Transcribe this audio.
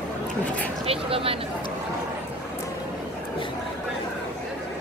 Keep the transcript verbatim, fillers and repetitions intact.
Eentje bij mij.